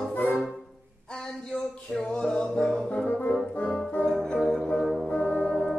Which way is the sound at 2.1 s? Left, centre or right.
Centre.